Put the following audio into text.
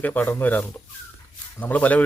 പടർന്നു വരാറുണ്ട്. നമ്മൾ പല